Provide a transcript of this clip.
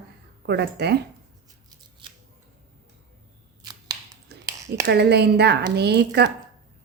ಕೊಡುತ್ತೆ. ಈ ಕಳಲೆಯಿಂದ ಅನೇಕ.